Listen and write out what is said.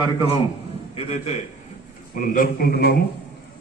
కార్యక్రమం ఏదైతే మనం జరుపుకుంటున్నామో.